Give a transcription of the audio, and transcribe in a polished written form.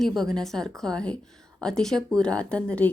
बघण्यासारखं आहे. अतिशय पुरातन.